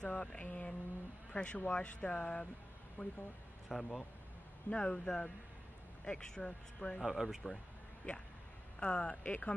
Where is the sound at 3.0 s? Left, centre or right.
Left.